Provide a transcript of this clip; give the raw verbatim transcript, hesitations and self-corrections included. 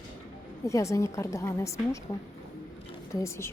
В'язані кардигани в смужку.